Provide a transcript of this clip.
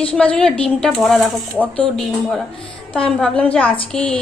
ইলিশ মাছগুলো ডিমটা ভরা, দেখো কত ডিম ভরা। তা আমি ভাবলাম যে আজকেই।